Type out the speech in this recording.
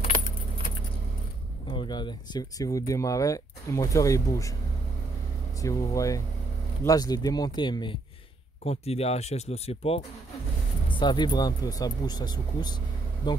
Regardez, si vous démarrez, le moteur il bouge. Si vous voyez. Là, je l'ai démonté, mais quand il est HS le support, ça vibre un peu, ça bouge, ça secousse. Donc.